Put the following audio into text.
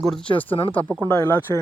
గుర్తు చేస్తున్నాను. తప్పకుండా ఇలా చేయండి.